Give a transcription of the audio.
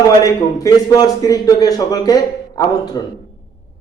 আলাইকুম, free sports ক্রিকেটকে সকলকে আমন্ত্রণ।